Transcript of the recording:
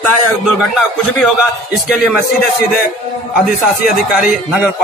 है या दुर्घटना कुछ भी होगा, इसके लिए मैं सीधे सीधे अधिशासी अधिकारी नगर।